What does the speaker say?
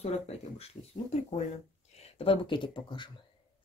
45 обошлись. Ну, прикольно. Давай букетик покажем.